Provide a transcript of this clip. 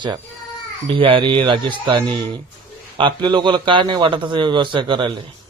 बिहारी, राजस्थानी, आपले लोकांना काय नाही वाटत असं व्यवसाय करायला.